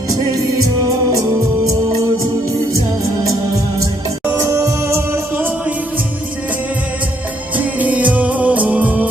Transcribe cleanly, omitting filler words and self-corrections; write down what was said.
तेरी or जाए, कोई खींचे तेरी ओर।